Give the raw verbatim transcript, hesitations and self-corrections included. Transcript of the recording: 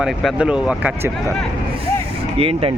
మనకి పెద్దలు ఒక కథ చెప్తారు. ఏంటంటే.